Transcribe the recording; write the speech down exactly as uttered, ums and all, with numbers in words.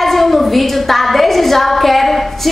No vídeo, tá? Desde já eu quero te